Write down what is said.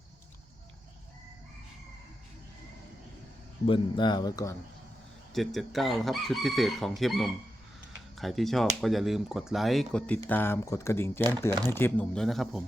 เบิ้ลหน้าไว้ก่อน 779 นะครับ ชุดพิเศษของเทพหนุ่ม ใครที่ชอบก็อย่าลืมกดไลค์ กดติดตาม กดกระดิ่งแจ้งเตือนให้เทพหนุ่มด้วยนะครับผม